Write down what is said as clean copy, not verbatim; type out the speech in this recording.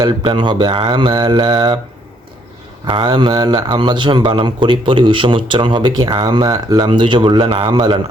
টান হবে, আমালা আমালা। আমরা যখন বানাম করি পড়ি ওই সময় উচ্চারণ হবে কি আমা, লাম দুই জবর লান, আমালান।